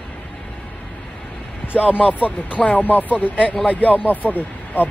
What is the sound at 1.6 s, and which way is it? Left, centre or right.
Vehicle, left.